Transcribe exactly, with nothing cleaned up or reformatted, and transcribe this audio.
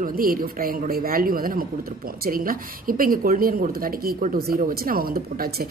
வந்து area of ட்ரையாங்கிளோட value வந்து நம்ம கொடுத்துருப்போம், சரிங்களா? இப்போ இங்கே கொலினியர் கொடுத்துக்காட்டி equal to zero வச்சு நம்ம வந்து போட்டாச்சு.